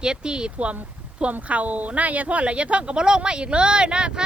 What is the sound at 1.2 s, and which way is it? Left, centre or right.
Speech, right.